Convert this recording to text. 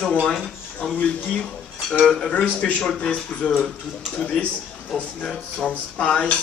The wine and will give a very special taste to this of nuts and spice.